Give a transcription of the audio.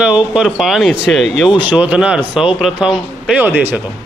ઉપર પાણી છે એવું શોધનાર સૌ પ્રથમ કયો દેશ હતો?